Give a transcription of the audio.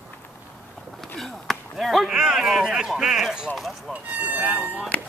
There it is. There it is. Nice pitch. That's low. That's low. Battle one.